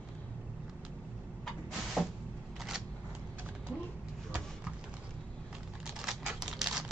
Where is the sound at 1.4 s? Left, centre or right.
Centre.